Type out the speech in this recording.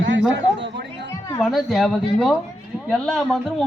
வன தேவதையோ எல்லா மந்திரமும்.